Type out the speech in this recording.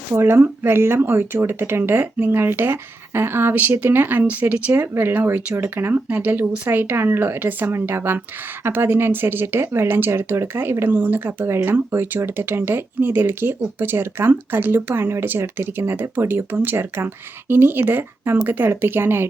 കപ്പോളം വെള്ളം ഒഴിച്ചു കൊടുത്തിട്ടുണ്ട്. നിങ്ങളുടെ ആവശ്യത്തിന് അനുസരിച്ച് വെള്ളം ഒഴിച്ചു കൊടുക്കണം. നല്ല ലൂസായിട്ടാണല്ലോ രസമുണ്ടാവാം. അപ്പോൾ അതിനനുസരിച്ചിട്ട് വെള്ളം ചേർത്ത് കൊടുക്കുക. ഇവിടെ 3 കപ്പ് വെള്ളം ഒഴിച്ചു കൊടുത്തിട്ടുണ്ട്. ഇനി ഇതിലേക്ക് ഉപ്പ് ചേർക്കാം. കല്ലുപ്പാണ് ഇവിടെ ചേർത്തിരിക്കുന്നത്. പൊടിയുപ്പും ചേർക്കാം. ഇനി ഇത് നമുക്ക് തിളപ്പിക്കാനായിട്ട്.